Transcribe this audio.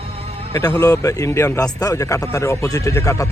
এটা হলো ইন্ডিয়ান রাস্তা, ওই যে কাঁটাতারের অপোজিটে যে কাঁটাতার।